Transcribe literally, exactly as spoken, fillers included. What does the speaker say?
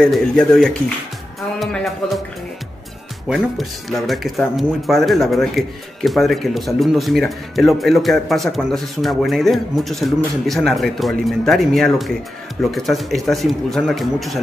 El, el día de hoy aquí? Aún no me la puedo creer. Bueno, pues la verdad que está muy padre, la verdad que qué padre que los alumnos, y mira, es lo, es lo que pasa cuando haces una buena idea, muchos alumnos empiezan a retroalimentar y mira lo que, lo que estás, estás impulsando a que muchos alumnos.